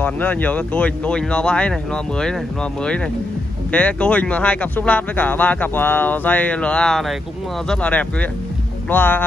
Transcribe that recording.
Còn rất là nhiều các cấu hình loa bãi này, loa mới này, loa mới này. Cái cấu hình mà hai cặp súp lát với cả ba cặp dây LA này cũng rất là đẹp quý vị. Loa.